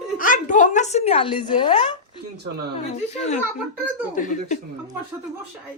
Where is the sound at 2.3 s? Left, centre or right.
Right.